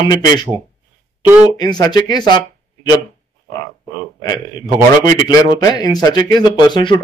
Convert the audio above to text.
सामने पेश हो, तो इन सच ए केस आप जब भगोड़ा कोई डिक्लेयर होता है, in such a case the person should